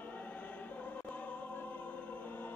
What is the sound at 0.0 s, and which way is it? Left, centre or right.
Music, left.